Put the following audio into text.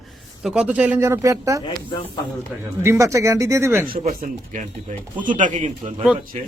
তো কত চাইলেন যেন পেয়ারটা? একদম 5000 টাকা। ডিম বাচ্চা গ্যারান্টি দিয়ে দিবেন? 100% গ্যারান্টি ভাই। প্রচুর ডাকে কিন্তু, ভয় পাচ্ছে।